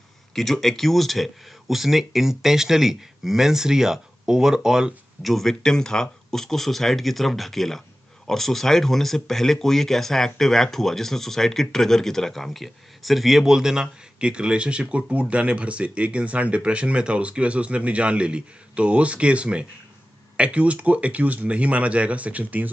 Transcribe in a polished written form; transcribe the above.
कि जो एक्यूज्ड है उसने इंटेंशनली मेंस रिया ओवरऑल जो विक्टिम था उसको सुसाइड की तरफ ढकेला, और सुसाइड होने से पहले कोई एक ऐसा एक्टिव एक्ट हुआ जिसने सुसाइड के ट्रिगर की तरह काम किया। सिर्फ ये बोल देना कि एक रिलेशनशिप को टूट जाने भर से एक इंसान डिप्रेशन में था और उसकी वजह से उसने अपनी जान ले ली, तो उस केस में एक्यूज्ड को एक्यूज्ड नहीं माना जाएगा। सेक्शन 300।